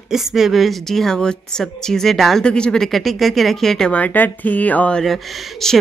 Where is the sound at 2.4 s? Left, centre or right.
Left.